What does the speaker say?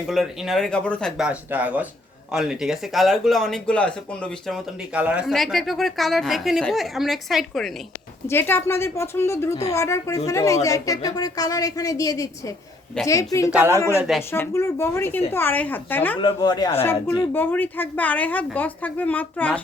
এগুলোর ইনারের কাপড়ও থাকবে 80 টাকা গজ অনলি, ঠিক আছে? কালারগুলো অনেকগুলো আছে, 15-20টার মতন কালার আছে। আমরা একটা একটা করে কালার দেখে নেব। side করে। আমরা এক সাইড করে নেই। যেটা আপনাদের পছন্দ দ্রুত অর্ডার করে ফেলেন। এই যে দ্রুত order করবেন। একটা একটা করে কালার এখানে দিয়ে দিচ্ছে। যে দেখেন, শুধু প্রিন্টটা colour গুলো দেখেন। সবগুলোর বহরই কিন্তু 2.5 হাত, তাই না? সবগুলোর বহরই 2.5 হাত, সবগুলোর বহরই থাকবে 2.5 হাত, গজ থাকবে মাত্র।